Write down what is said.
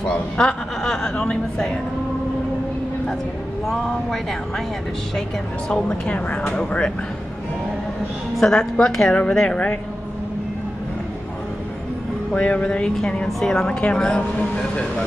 Don't even say it. That's a long way down. My hand is shaking just holding the camera out over it. So that's Buckhead over there, right? Way over there. You can't even see it on the camera.